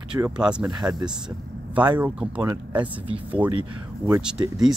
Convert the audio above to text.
Bacterial plasmid had this viral component SV40, which these